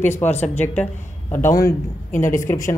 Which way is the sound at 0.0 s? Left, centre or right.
Centre.